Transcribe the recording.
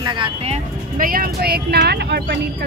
लगाते हैं। भैया हमको एक नान और पनीर का।